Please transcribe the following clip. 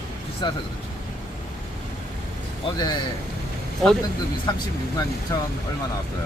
비싸서 그렇죠. 어제 3등급이 36만 2천 얼마 나왔어요.